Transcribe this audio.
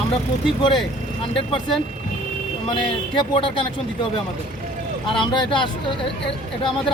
আমরা প্রতি ঘরে 100% মানে tap water connection দিতে হবে আমাদের। আর আমরা এটা আমাদের।